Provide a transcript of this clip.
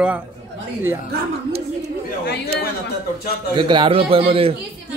Y ya. Qué buena esta horchata. Sí, claro, no podemos decir.